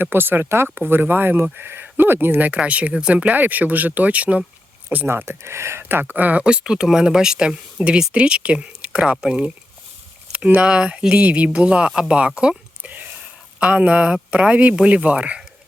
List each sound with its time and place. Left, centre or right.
0.0 s speech: right
4.9 s speech: right